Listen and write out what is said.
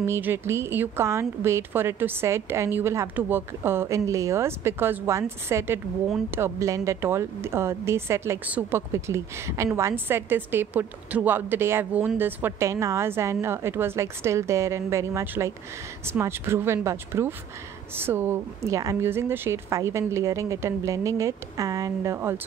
Immediately. You can't wait for it to set, and you will have to work in layers, because once set it won't blend at all. They set like super quickly, and once set they stay put throughout the day. I've worn this for 10 hours and it was like still there and very much like smudge proof and budge proof. So yeah, I'm using the shade 5 and layering it and blending it, and also